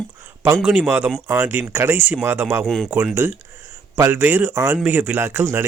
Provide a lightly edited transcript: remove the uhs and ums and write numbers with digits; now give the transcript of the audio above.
பங்குனி மாதம் ஆண்டின் கடைசி மாதமாகவும் கொண்டு பல்வேறு ஆன்மீக விழாக்கள்.